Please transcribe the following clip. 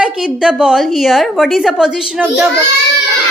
I keep the ball here, what is the position of the ball?